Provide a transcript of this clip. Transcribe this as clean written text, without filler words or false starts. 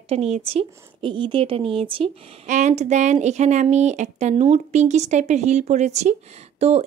নিয়েছি, এই ঈদে এটা নিয়েছি। অ্যান্ড then এখানে আমি একটা নুড পিঙ্কিশ টাইপের হিল পরেছি। তো।